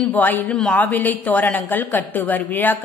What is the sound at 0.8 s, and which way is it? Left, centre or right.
A woman's voice, left.